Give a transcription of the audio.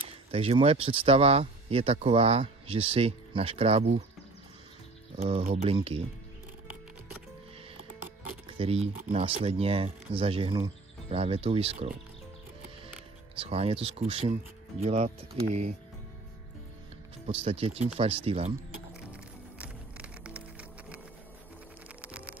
Takže moje představa je taková, že si naškrábu hoblinky, který následně zažehnu právě tou jiskrou. Schválně to zkouším dělat i v podstatě tím firesteelem.